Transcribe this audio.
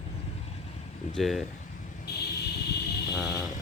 যে।